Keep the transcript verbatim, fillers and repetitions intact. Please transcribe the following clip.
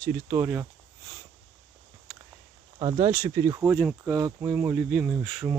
Территорию. А дальше переходим к, к моему любимому.